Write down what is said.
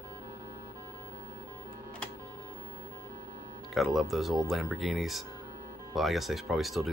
Gotta love those old Lamborghinis. Well, I guess they probably still do.